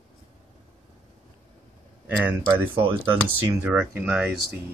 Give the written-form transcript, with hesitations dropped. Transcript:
And by default, it doesn't seem to recognize the